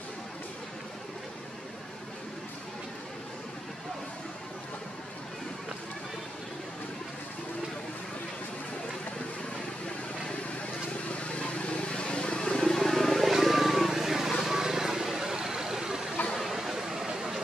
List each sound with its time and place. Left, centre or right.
11.1 s vehicle: left
12.4 s wild animals: centre
13.3 s vehicle: centre
16.3 s a sound: centre